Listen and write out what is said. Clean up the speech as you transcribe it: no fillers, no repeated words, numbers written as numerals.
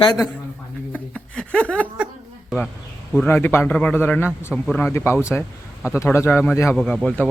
काय तर बघा, पूर्ण अगदी पांढरं पांढरं झालं ना, संपूर्ण अगदी पाऊस आहे. आता थोड्याच वेळामध्ये हा बघा बोलता.